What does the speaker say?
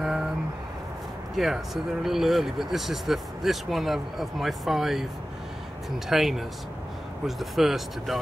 Yeah, so they're a little early, but this is this one of my 5 containers was the first to die.